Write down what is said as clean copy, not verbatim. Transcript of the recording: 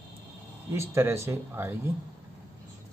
इस तरह से आएगी।